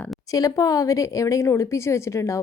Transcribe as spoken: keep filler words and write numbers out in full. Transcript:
ചിലപ്പോൾ അവർ എവിടെയെങ്കിലും ഒളിപ്പിച്ച് വെച്ചിട്ടുണ്ടാവും.